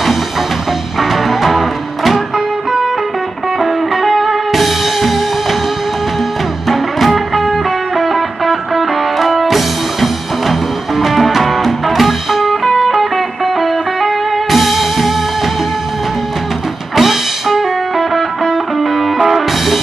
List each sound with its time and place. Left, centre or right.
0.9 s music: centre
3.5 s music: centre
6.7 s music: centre
16.9 s music: centre